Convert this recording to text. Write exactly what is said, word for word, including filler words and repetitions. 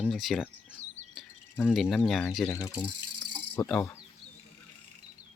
จังซี่ล่ะ น้ำดินน้ำหญ้าจังซี่ล่ะครับผม อดเอา